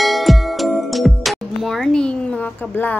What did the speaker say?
Good morning, mga kablog.